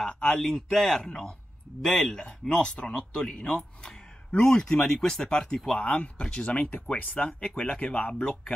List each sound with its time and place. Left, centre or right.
0.1 s a sound: centre
0.4 s a man's voice: centre
5.9 s speech: left